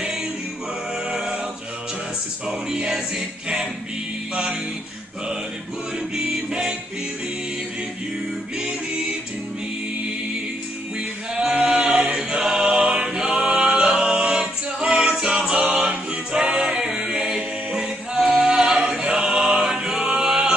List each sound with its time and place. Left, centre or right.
1.1 s music: centre
2.4 s music: centre
11.3 s chant: centre
12.2 s choir: centre
15.6 s music: right
16.3 s a capella: centre
18.4 s singing: centre
18.9 s choir: centre